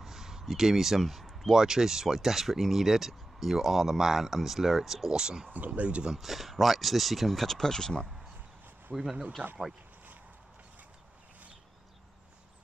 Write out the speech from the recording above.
You gave me some wire trace, what I desperately needed. You are the man, and this lure, it's awesome. I've got loads of them. Right, so this you can catch a perch or something. Or even a little jack pike.